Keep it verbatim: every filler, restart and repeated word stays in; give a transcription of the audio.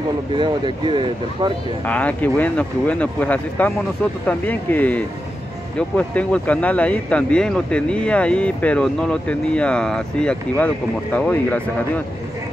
Los videos de aquí de, del parque. Ah, qué bueno, qué bueno. Pues así estamos nosotros también, que yo pues tengo el canal ahí también, lo tenía ahí, pero no lo tenía así activado como hasta hoy, gracias a Dios.